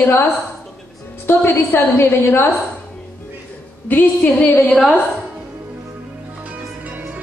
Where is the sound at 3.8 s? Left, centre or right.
Left.